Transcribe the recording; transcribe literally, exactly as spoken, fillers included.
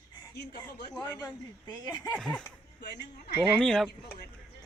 กินกับบ่เบิด หัวเบิ่งถือเตะ ถ้วยหนึง โอ้มีครับ กินบ่เบิด